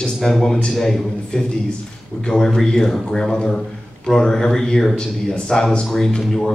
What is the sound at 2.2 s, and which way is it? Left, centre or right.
A man's voice, centre.